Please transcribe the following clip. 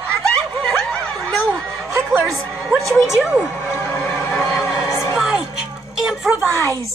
No, hecklers, what should we do? Spike, improvise!